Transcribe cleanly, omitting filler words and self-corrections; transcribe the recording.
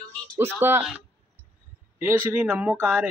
उसका। हे सिरी, नम्मो कहाँ?